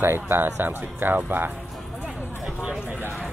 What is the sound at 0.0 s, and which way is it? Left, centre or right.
Speech, right.